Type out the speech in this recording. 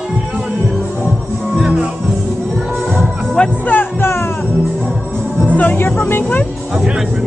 What's the so you're from England? I'm from England.